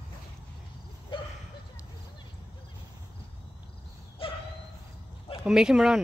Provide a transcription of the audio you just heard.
We'll make him run.